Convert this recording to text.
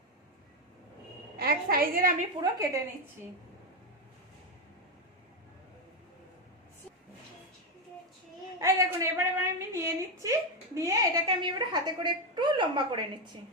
এক সাইজের আমি পুরো কেটে নিচ্ছি। এই দেখুন, এবারে আমি নিয়ে নিচ্ছি, নিয়ে এটাকে আমি এবারে হাতে করে একটু লম্বা করে নিচ্ছি।